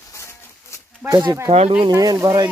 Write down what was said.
कसे खांडून हे भरायला.